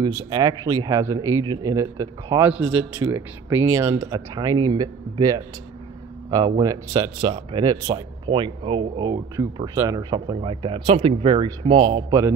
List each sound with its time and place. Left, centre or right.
0.0 s speech: centre
6.6 s speech: centre